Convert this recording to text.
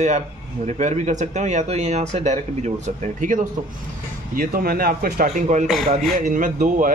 आप रिपेयर भी कर सकते हो या तो यहाँ से डायरेक्ट भी जोड़ सकते हैं। ठीक है दोस्तों, ये तो मैंने आपको स्टार्टिंग कॉइल का बता दिया। इनमें दो।